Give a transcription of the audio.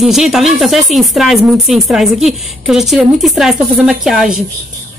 Gente, tá vendo? Tá até sem strass, muito sem strass aqui, que eu já tirei muito strass pra fazer maquiagem.